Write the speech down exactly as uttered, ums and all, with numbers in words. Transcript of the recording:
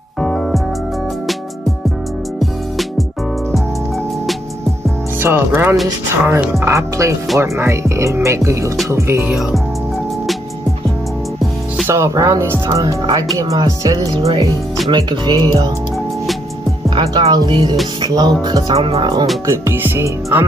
So around this time, I play Fortnite and make a YouTube video. So around this time, I get my settings ready to make a video. I gotta leave this slow cause I'm not on good P C. I'm